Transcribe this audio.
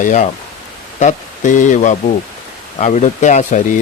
തത്തേ വപു അവിടുത്തെ ആ.